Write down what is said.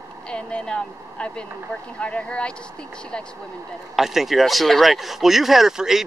And then I've been working hard at her. I just think she likes women better. I think you're absolutely right. Well, you've had her for 8